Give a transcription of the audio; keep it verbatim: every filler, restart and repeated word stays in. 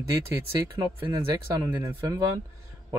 D T C-Knopf in den Sechsern und in den Fünfern.